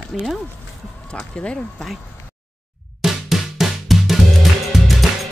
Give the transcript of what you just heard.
Let me know. Talk to you later. Bye.